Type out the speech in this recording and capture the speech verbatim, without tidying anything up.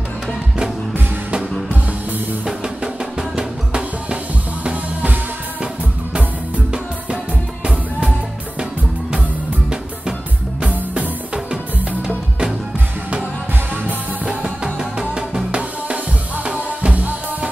(no speech)